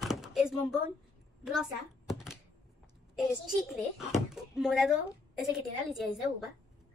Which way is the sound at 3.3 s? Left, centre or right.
Centre.